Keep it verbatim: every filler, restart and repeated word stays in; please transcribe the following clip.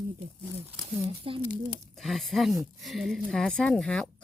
มีดอกเดียวขาสั้นด้วย ขาสั้น เหมือนเห็ด ขาสั้นหา